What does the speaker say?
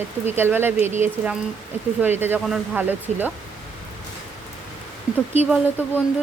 একটু বিকালবেলায় বেরিয়েছিলাম, একটু শরীরটা যখন ওর ভালো ছিল। তো কী বলো তো বন্ধুরা।